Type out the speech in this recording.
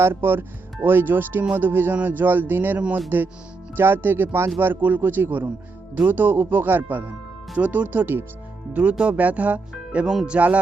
তারপর ওই যষ্টিমধু ভেজানো জল দিনের মধ্যে 4 থেকে 5 বার কুলকুচি করুন, দ্রুত উপকার পাবেন। চতুর্থ টিপস, দ্রুত ব্যথা এবং জ্বালা।